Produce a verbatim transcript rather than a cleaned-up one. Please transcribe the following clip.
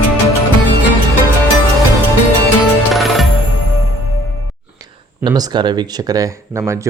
ನಮಸ್ಕಾರ ವೀಕ್ಷಕರೇ, ನಮ್ಮ.